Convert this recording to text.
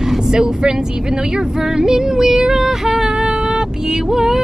So friends, even though you're vermin, we're a happy world.